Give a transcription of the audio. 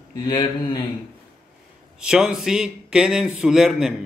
Lernen. Schon Sie kennen zu lernen.